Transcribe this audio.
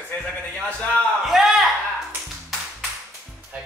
制作できました。イエーイ。